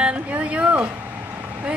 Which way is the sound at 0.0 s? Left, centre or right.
Right.